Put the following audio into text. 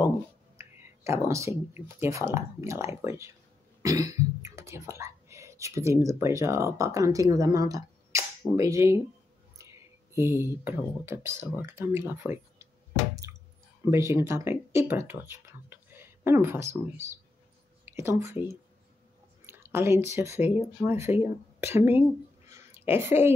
Bom, tá bom sim, eu podia falar na minha live hoje. Podia falar. Despedi-me depois, ó, para o cantinho da manta. Um beijinho. E para outra pessoa que também lá foi. Um beijinho também. E para todos, pronto. Mas não me façam isso. É tão feio. Além de ser feio, não é feio. Para mim, é feio.